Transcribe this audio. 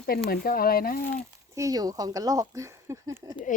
เป็นเหมือนกับอะไรนะ ที่อยู่ของกระรอก